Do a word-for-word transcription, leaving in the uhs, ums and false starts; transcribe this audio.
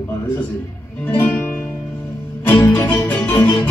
Bueno, dice así.